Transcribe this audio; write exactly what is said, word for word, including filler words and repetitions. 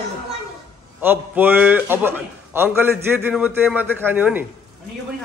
अब अब अङ्कलले जे दिनुभयो त्यही मात्रै खाने हो नि।